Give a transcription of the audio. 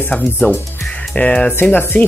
Essa visão. Sendo assim,